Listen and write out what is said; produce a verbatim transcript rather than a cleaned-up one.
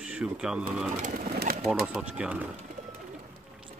Shum kallalari qora sochganlar.